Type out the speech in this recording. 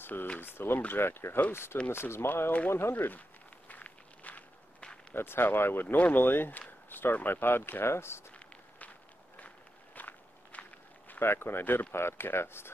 This is the Lumberjack, your host, and this is mile 100. That's how I would normally start my podcast, back when I did a podcast.